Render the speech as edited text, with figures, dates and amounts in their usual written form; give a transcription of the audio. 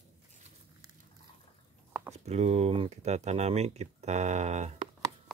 Sebelum kita tanami, kita